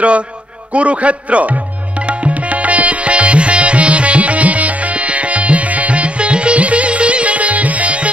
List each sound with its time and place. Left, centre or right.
0.7 s speech: right
2.0 s music: right